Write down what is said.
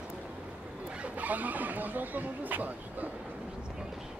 Pana tu woża to może spać, tak, może spać.